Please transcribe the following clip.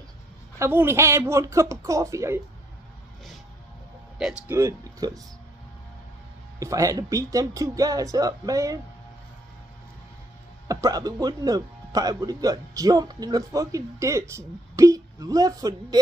I've only had one cup of coffee. That's good, because if I had to beat them two guys up, man, I probably wouldn't have. I probably would have got jumped in the fucking ditch and beat left for dead.